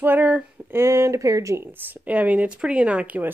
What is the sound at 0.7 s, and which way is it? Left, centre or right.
Speech, right.